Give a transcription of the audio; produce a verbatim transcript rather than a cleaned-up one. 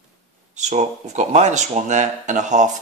So we've got minus one there and a half.